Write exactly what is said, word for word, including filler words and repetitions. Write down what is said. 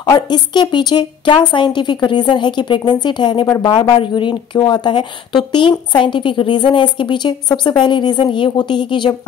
और इसके पीछे क्या साइंटिफिक रीजन है कि प्रेगनेंसी ठहरने पर बार बार यूरिन क्यों आता है? तो तीन साइंटिफिक रीजन है इसके पीछे। सबसे पहली रीजन ये होती है कि जब